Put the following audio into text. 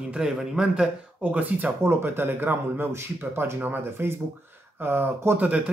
Din trei evenimente. O găsiți acolo pe Telegramul meu și pe pagina mea de Facebook. Cotă de